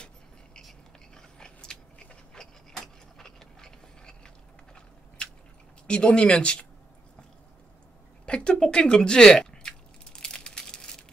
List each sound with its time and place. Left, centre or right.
0.6 s biting: centre
2.8 s vehicle: centre
4.7 s a sound: centre
5.9 s speech: centre
8.3 s biting: centre